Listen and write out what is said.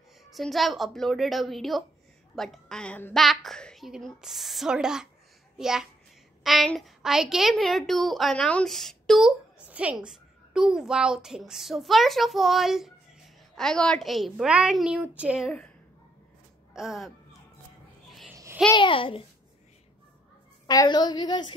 since I've uploaded a video, but I am back. You can sorta, yeah. And I came here to announce two things, two wow things. So first of all, I got a brand new chair here. I don't know if you guys